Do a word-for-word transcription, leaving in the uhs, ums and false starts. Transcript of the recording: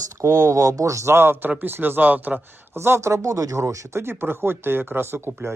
Частково, або ж завтра, післязавтра. Завтра будуть гроші, тоді приходьте якраз і купляйте.